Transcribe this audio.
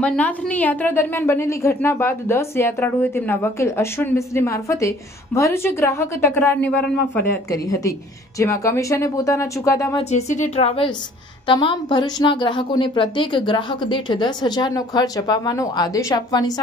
અમરનાથની યાત્રા દરમિયાન બનેલી ઘટના બાદ 10 યાત્રાળુઓએ તેમના વકીલ અશ્વિન મિસ્ત્રી મારફતે ભરૂચ ગ્રાહક તકરાર નિવારણમાં ફરિયાદ કરી હતી, જેમાં કમિશને પોતાના ચુકાદામાં જેસીટી ટ્રાવેલ્સ તમામ ભરૂચના ગ્રાહકોને પ્રત્યેક ગ્રાહક દીઠ 10,000નો ખર્ચ અપાવવાનો આદેશ આપવાની.